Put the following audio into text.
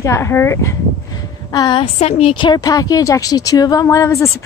Got hurt. Sent me a care package, actually two of them. One of them was a surprise.